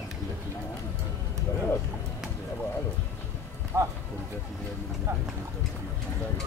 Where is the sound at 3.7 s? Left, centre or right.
Right.